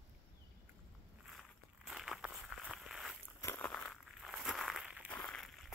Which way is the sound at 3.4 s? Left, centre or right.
Left.